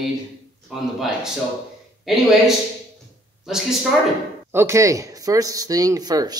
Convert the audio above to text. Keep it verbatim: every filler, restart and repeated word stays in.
On the bike. So anyways, let's get started. Okay, first thing first.